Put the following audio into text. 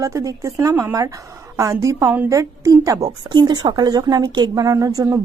দেখতেছিলাম আমার 2 পাউন্ডের 3টা বক্স। কিন্তু সকালে যখন আমি কেক বানানোর জন্য